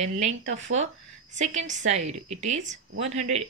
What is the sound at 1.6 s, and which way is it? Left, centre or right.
A woman's voice, right.